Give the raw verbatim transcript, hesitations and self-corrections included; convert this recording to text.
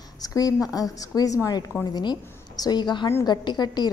ಸ್ಕ್ವೀ squeeze ಮಾಡಿ ಇಟ್ಕೊಂಡಿದ್ದೀನಿ. So ಈಗ ಹಣ್ಣು ಗಟ್ಟಿ ಗಟ್ಟಿ.